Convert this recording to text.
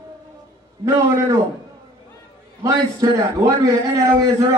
No, no, no. Maestro that. One way, any other way is wrong.